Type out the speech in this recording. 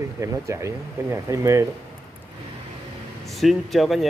Em nó chạy cả nhà thấy mê lắm. Xin chào cả nhà.